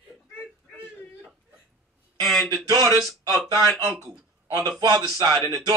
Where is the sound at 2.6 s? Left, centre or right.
Right.